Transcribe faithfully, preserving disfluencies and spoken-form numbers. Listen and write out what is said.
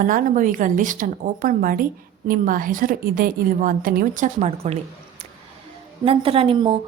ಫಲಾನುಭವಿಗಳ ಲಿಸ್ಟನ್ನು ಓಪನ್ ಮಾಡಿ ನಿಮ್ಮ ಹೆಸರು ಇದೆ ಇಲ್ವಾ ಅಂತ ನೀವು ಚೆಕ್ ಮಾಡಿಕೊಳ್ಳಿ. ನಂತರ ನಿಮ್ಮ.